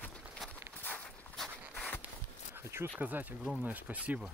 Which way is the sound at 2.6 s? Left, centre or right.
Right.